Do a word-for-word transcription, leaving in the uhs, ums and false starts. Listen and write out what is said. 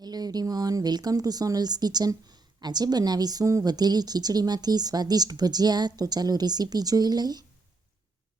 Hello everyone, welcome to Sonal's Kitchen. આજે બનાવીશું વધેલી ખીચડીમાંથી સ્વાદિષ્ટ ભજીયા. તો ચાલો રેસીપી જોઈ લઈએ.